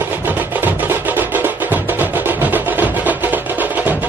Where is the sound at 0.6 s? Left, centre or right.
Right.